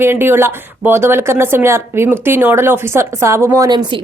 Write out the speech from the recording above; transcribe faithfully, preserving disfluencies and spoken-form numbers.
വേണ്ടിയുള്ള ബോധവൽക്കരണ സെമിനാർ വിമുക്തി nodal officer Sabumon M C.